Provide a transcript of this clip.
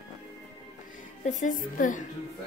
This is the.